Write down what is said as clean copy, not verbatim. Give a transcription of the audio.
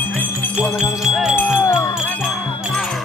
பூதகணங்களா.